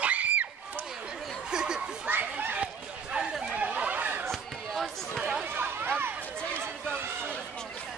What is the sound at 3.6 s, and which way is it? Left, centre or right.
Chatter, right.